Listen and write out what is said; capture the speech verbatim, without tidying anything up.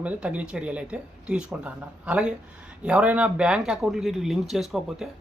మీద తగిన చర్యలు అయితే తీసుకుంటా అన్నారు. అలాగే ఎవరైనా బ్యాంక్ అకౌంట్లకి లింక్ చేసుకోకపోతే.